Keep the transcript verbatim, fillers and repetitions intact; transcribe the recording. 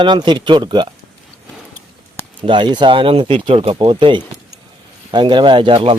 സാധനം തിരിച്ചു കൊടുക്കുക. ഇതാ ഈ സാധനം ഒന്ന് തിരിച്ചു കൊടുക്കുക. പോത്തേ ഭയങ്കര ബേജാറിലാണ്.